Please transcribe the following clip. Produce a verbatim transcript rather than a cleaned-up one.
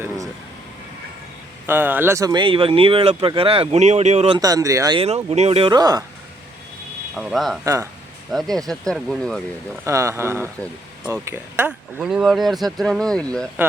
ಆ, ಅಲ್ಲ ಸ್ವಾಮಿ, ಇವಾಗ ನೀವು ಹೇಳೋ ಪ್ರಕಾರ ಗುಣಿ ಹೊಡೆಯೋರು ಅಂತ ಅಂದ್ರಿ. ಆ, ಏನು ಗುಣಿ ಹೊಡೆಯೋರು? ಅವರ ಹಾಂ. ಅದೇ ಸತ್ತರ ಗುಣಿ ಹೊಡೆಯೋದು. ಹಾಂ ಹಾಂ ಗುಣಿ ಮುಚ್ಚೋದು. ಓಕೆ. ಗುಣಿ ಹೊಡೆಯೋರು ಸತ್ರನೂ ಇಲ್ಲ.